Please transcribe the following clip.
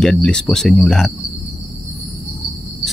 God bless po sa inyong lahat.